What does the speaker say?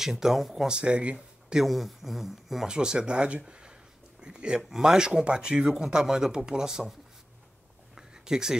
Então consegue ter uma sociedade mais compatível com o tamanho da população. O que que vocês